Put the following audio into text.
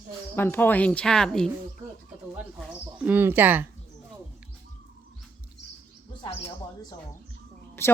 วันพ่อแห่งชาติอีก เกิดกระตัววันพอบอก อืมจ้ะ ลูกสาวเดียวบอกหรือสอง